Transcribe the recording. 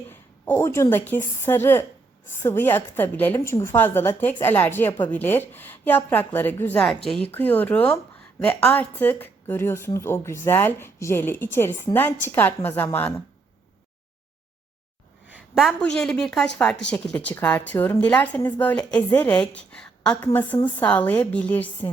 O ucundaki sarı sıvıyı akıtabilelim. Çünkü fazla lateks alerji yapabilir. Yaprakları güzelce yıkıyorum ve artık görüyorsunuz o güzel jeli içerisinden çıkartma zamanı. Ben bu jeli birkaç farklı şekilde çıkartıyorum. Dilerseniz böyle ezerek akmasını sağlayabilirsiniz.